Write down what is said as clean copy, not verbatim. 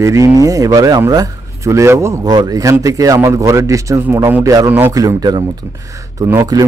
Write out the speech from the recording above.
বেরিয়ে নিয়ে এবারে আমরা চলে যাব ঘর। এখান থেকে আমার ঘরের ডিস্টেন্স মোটামুটি আরও 9 কিলোমিটারের মতন। তো 9 কিলোমিটার।